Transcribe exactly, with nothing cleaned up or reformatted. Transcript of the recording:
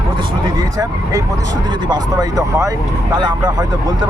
প্রতিশ্রুতি দিয়েছেন। এই প্রতিশ্রুতি যদি বাস্তবায়িত হয়, তাহলে আমরা হয়তো বলতে